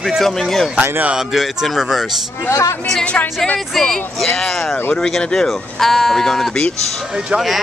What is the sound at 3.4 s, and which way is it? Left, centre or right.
Speech, centre.